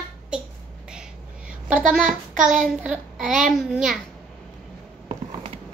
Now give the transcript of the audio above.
Pertama kalian taruh lemnya.